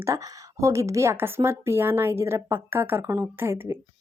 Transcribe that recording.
ಅಂತ ಹೋಗಿದ್ವಿ. ಅಕಸ್ಮಾತ್ ಪಿಯಾನ ಇದ್ದಿದ್ರೆ ಪಕ್ಕಾ ಕರ್ಕೊಂಡು ಹೋಗ್ತಾ ಇದ್ವಿ.